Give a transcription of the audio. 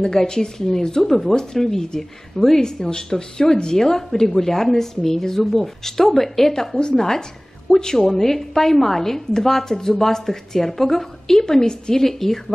Многочисленные зубы в остром виде. Выяснилось, что все дело в регулярной смене зубов. Чтобы это узнать, ученые поймали 20 зубастых терпугов и поместили их в